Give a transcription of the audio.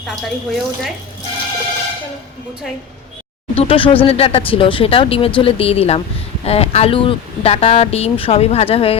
তাড়াতাড়ি হয়েও যায়। চলো গুছাই। দুটো সজনের ডাঁটা ছিল, সেটাও ডিমের ঝোলে দিয়ে দিলাম। আলু, ডাঁটা, ডিম সবই ভাজা হয়ে।